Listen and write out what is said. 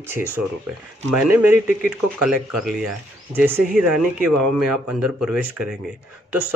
600 रुपये। मैंने मेरी टिकट को कलेक्ट कर लिया है। जैसे ही रानी की वाव में आप अंदर प्रवेश करेंगे तो।